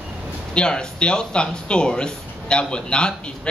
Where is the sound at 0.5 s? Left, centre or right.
Centre.